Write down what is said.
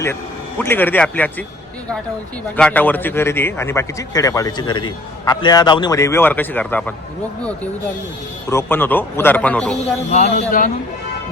कुठली खरेदी आहे आपली आजची? ती घाटावरची. घाटावरची खरेदी आणि बाकीची खेड्यापाड्याची खरेदी. आपल्या दावणीमध्ये व्यवहार कसे करता आपण? रोख बी होते, उधार बी होते. रोख पण होतो, उधार पण होतो. उधार. माणूस जाणून.